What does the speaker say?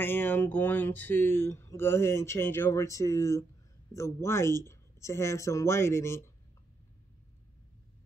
I am going to go ahead and change over to the white to have some white in it.